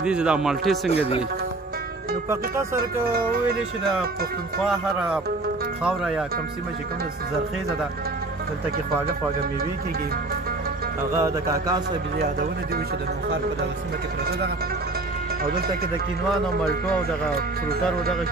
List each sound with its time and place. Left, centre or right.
0.0 s a man's voice: centre
0.8 s a man's voice: left
2.2 s speech: centre
5.9 s a man's voice: centre
11.2 s speech: centre